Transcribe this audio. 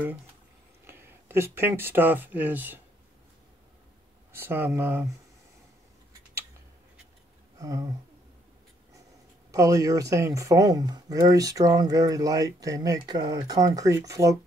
This pink stuff is some polyurethane foam, very strong, very light. They make concrete float